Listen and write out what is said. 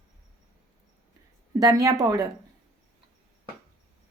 ధనియా powder.